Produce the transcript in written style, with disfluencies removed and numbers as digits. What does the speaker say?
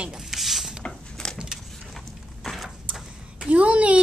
You will need